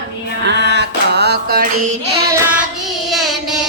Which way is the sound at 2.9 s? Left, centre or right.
Centre.